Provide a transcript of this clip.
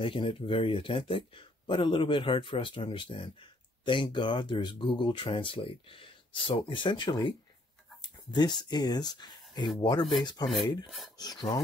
Making it very authentic, but a little bit hard for us to understand. Thank God there's Google Translate. So essentially, this is a water-based pomade, strong.